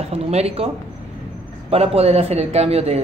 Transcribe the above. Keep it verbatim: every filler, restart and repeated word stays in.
Alfanumérico para poder hacer el cambio de.